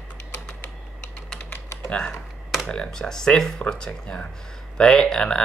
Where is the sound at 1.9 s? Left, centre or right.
Centre.